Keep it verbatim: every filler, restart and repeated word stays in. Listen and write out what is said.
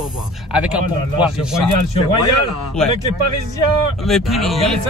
Avec un Oh là là, c'est pourboire, Richard. Royal, c'est royal, Ouais. Avec les Parisiens. Mais puis,